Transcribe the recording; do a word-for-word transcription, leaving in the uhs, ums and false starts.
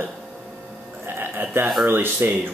At that early stage,